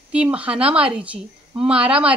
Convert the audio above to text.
ती हाणामारीची, मारामारी.